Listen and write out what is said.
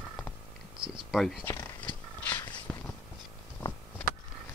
It's both.